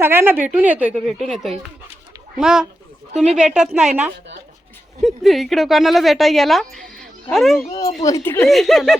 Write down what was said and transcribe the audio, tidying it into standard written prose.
सगळ्यांना भेटून येतोय तो, भेटून येतोय. मग तुम्ही भेटत नाही ना? इकडे कोणाला भेटाय गेला? अरे. तिकडे.